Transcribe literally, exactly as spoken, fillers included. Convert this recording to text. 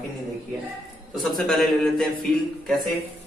नहीं देखी है। तो सबसे पहले ले लेते हैं फील। कैसे?